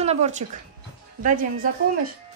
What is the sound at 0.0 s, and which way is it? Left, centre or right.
Speech, centre.